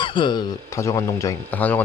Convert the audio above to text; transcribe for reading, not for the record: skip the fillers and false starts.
다정한 농장입니다. 다정한.